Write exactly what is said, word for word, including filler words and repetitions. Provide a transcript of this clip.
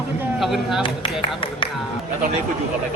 ขอบคุณครับขอบคุณเจครับขอบคุณครับ และตอนนี้คุณอยู่กับราย